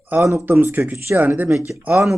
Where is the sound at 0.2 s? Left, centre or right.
Right.